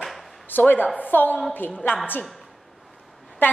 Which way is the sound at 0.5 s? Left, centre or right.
Left.